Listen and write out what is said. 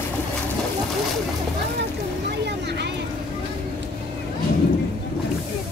تحرك المية معاها.